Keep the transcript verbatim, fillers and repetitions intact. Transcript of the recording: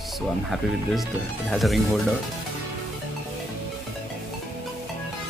So I'm happy with this. It has a ring holder.